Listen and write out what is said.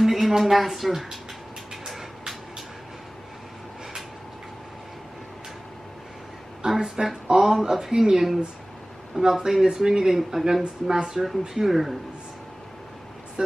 The game on Master. I respect all opinions about playing this minigame against master computers. So